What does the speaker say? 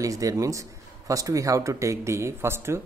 Is there means first we have to take the first